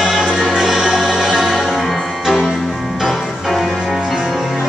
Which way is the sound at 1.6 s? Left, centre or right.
Centre.